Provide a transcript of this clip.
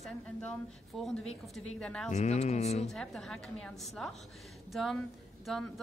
En dan volgende week of de week daarna, als ik dat consult heb, dan ga ik ermee aan de slag. Dan